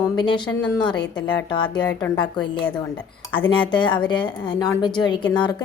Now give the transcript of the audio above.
Combination ഒന്നും അറിയത്തില്ല കേട്ടോ, ആദ്യമായിട്ട് ഉണ്ടാക്കുമല്ലേ. അതുകൊണ്ട് അതിനകത്ത് അവർ നോൺ വെജ് കഴിക്കുന്നവർക്ക്.